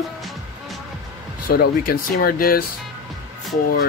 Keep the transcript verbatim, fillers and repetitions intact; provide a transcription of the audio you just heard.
so that we can simmer this for